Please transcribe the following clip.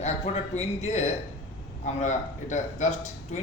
এক ফোঁটা টুইন দিয়ে আমরা এটা জাস্ট টুইন।